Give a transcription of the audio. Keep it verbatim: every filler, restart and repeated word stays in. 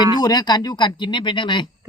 เป็นอยู่เนี่ยการอยู่การกินนี่เป็นจังได?